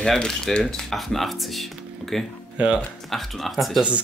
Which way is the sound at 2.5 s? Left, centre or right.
Right.